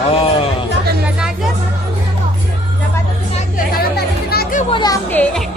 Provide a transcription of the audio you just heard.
Tenaga, dapat tenaga. Kalau tak ada tenaga boleh ambil.